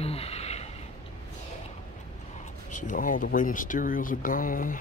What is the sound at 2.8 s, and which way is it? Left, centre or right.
Speech, left.